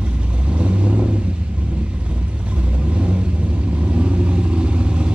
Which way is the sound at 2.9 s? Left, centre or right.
Right.